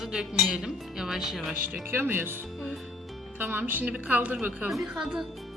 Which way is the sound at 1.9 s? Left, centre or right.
Right.